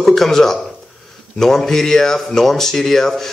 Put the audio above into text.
Look what comes up. Norm PDF, Norm CDF.